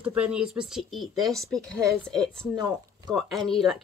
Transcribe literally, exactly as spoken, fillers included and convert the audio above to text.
The bunnies was to eat this because it's not got any like